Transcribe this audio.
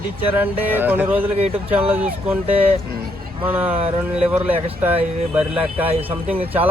ఇచ్చారంటే కొన్ని రోజులుగా యూట్యూబ్ ఛానల్ చూసుకుంటే మన 2 లివర్లు ఎక్స్ట్రా, ఇవి బర్రెలక్క, సంథింగ్ చాలా.